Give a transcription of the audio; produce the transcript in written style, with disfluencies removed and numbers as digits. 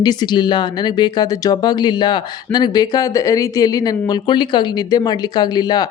ಸಿಗಲಿಲ್ಲ, ನನಗೆ ಬೇಕಾದ ಜಾಬ್ ಆಗಲಿಲ್ಲ, ನನಗೆ ಬೇಕಾದ ರೀತಿಯಲ್ಲಿ ನನಗೆ ಮಲ್ಕೊಳ್ಳಿಕ್ಕಾಗಲಿ, ನಿದ್ದೆ ಮಾಡಲಿಕ್ಕಾಗಲಿಲ್ಲ.